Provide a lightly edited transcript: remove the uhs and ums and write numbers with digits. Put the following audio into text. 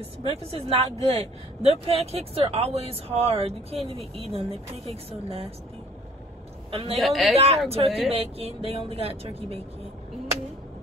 Breakfast is not good. Their pancakes are always hard. You can't even eat them. Their pancakes so nasty. And they only got turkey bacon. They only got turkey bacon. Mm-hmm.